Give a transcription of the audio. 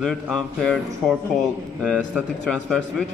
Ampere 4-pole static transfer switch.